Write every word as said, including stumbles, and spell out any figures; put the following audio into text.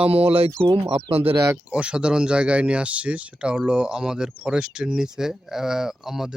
আসসালামু আলাইকুম। আপনাদের এক অসাধারণ জায়গায় নিয়ে আসছি, সেটা হলো আমাদের ফরেস্টের নিচে আমাদের।